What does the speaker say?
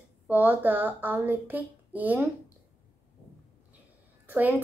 For the Olympics in